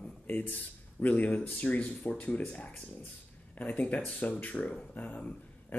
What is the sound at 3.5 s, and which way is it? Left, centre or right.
Speech, left.